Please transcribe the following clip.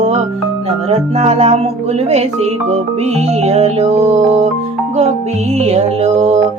నవరత్నాల ముగ్గులు వేసి గొబ్బియలో గొబ్బియలో.